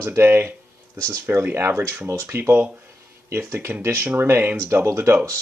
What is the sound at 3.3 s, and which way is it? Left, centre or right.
Speech, right.